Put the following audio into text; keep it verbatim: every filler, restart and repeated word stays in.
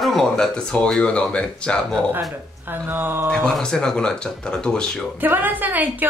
るもんだって、そういうのめっちゃもう。ある。あのー、手放せなくなっちゃったらどうしよう。手放せない。今。